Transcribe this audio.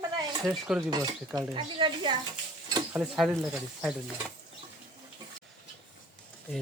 শেষ করে দিব আজকে কাটে, খালি সাইডের লেখা সাইডের। এই।